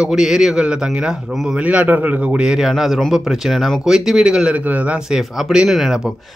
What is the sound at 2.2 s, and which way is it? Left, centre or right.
A man's voice, centre.